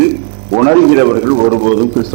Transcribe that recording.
உணர்கிறவர்கள் ஒருபோதும்.